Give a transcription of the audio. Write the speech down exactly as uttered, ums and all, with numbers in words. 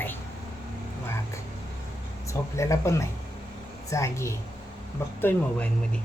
वाघ झोपलेला पण नाही, जागी आहे, बघतोय मोबाईलमध्ये.